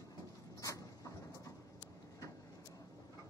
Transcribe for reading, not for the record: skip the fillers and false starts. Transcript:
(no speech)